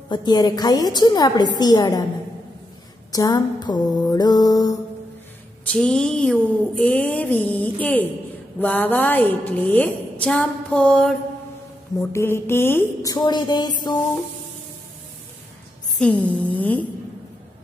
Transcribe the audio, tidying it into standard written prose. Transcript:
અત્યારે ખાઈએ છીએ ને આપણે શિયાળામાં, જામફળ. GUAVA, guava એટલે જામફળ. મોટી લીટી છોડી દઈશું. સી.